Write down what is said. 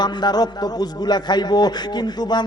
বান্দা রক্ত পুজগুলা খাইবো, কিন্তু।